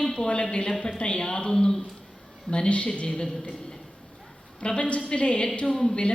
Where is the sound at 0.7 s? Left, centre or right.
Left.